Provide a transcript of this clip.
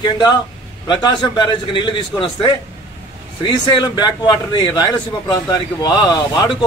ముఖ్యంగా ప్రకాశం బ్యారేజ్కి నీళ్లు తీసుకొని వస్తే శ్రీశైలం బ్యాక్ వాటర్ ని రాయలసీమ ప్రాంతానికి వాడుకో.